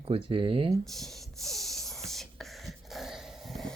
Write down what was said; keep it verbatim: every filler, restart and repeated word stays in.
거지.